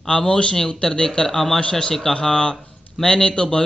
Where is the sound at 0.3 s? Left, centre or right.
Left.